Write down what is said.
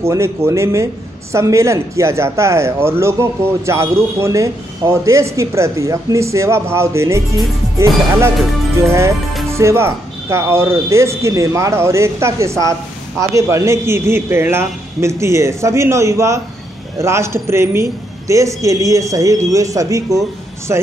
कोने कोने में सम्मेलन किया जाता है और लोगों को जागरूक होने और देश के प्रति अपनी सेवा भाव देने की एक अलग जो है सेवा का और देश के निर्माण और एकता के साथ आगे बढ़ने की भी प्रेरणा मिलती है। सभी नवयुवा राष्ट्र प्रेमी देश के लिए शहीद हुए सभी को।